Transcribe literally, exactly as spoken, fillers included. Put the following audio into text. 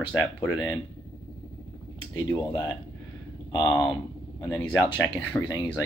Thermostat, put it in. They do all that. Um, and then he's out checking everything. He's like,